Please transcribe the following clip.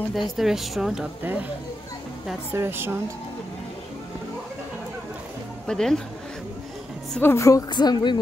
There's the restaurant up there. That's the restaurant. But then super broke, so I'm going.